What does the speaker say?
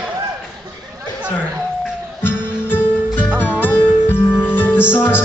Sorry. This song's